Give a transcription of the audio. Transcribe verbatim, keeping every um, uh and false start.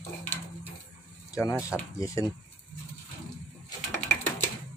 Cho nó sạch vệ sinh.